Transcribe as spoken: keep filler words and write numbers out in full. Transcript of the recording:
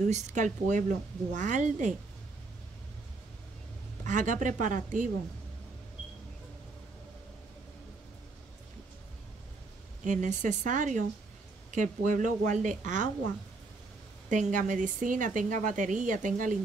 Al pueblo, guarde, haga preparativo. Es necesario que el pueblo guarde agua, tenga medicina, tenga batería, tenga linterna.